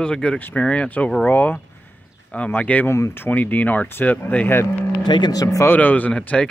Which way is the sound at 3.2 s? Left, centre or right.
Left.